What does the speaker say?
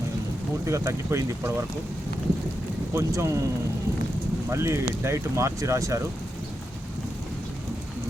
పూర్తిగా తగ్గిపోయింది ఇప్పటివరకు. కొంచెం మళ్ళీ డైట్ మార్చి రాశారు.